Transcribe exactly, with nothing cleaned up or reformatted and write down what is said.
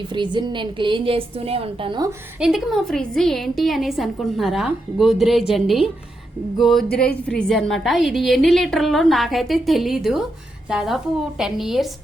ఫ్రిడ్జ్ని నేను క్లీన్ చేస్తూనే ఉంటాను. ఎందుకు మా ఫ్రిడ్జ్ ఏంటి అనేసి అనుకుంటున్నారా? గోద్రేజ్ అండి, గోద్రేజ్ ఫ్రిడ్జ్ అనమాట. ఇది ఎన్ని లీటర్లో నాకైతే తెలీదు. దాదాపు టెన్ ఇయర్స్.